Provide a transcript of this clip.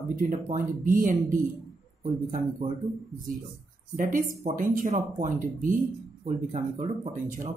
Between the point B and D will become equal to 0. That is, potential of point B will become equal to potential of